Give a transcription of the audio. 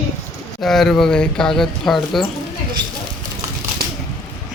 तर बघा, हे कागद फाडतो.